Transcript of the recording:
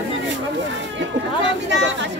감사합니다.